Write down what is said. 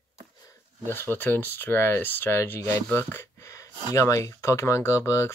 The Splatoon Strategy Guidebook. You got my Pokemon Go book,